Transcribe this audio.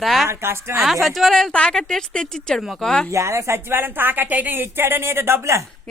కష్టం. సచివాలయాలు తాకట్టేసి తెచ్చిచ్చాడు మాకు. ఇవాళ సచివాలయం తాకట్టు అయితే ఇచ్చాడని ఏదో డబ్బులు.